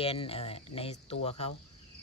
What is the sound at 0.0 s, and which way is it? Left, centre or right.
Speech, centre.